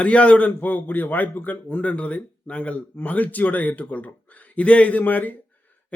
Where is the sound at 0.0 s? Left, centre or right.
Left.